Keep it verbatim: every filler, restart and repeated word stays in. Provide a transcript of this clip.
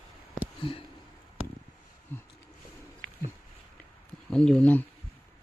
มันอยู่นำ